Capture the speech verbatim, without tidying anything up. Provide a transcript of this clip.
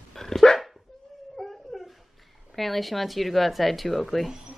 Apparently she wants you to go outside too, Oakley.